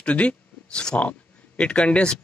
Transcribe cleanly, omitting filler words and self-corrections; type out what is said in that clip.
To the form. It contains.